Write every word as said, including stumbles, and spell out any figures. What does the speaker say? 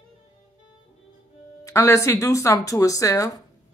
Unless he do something to himself.